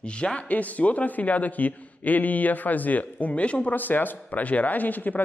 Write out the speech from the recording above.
Já esse outro afiliado aqui, ele ia fazer o mesmo processo para gerar gente aqui para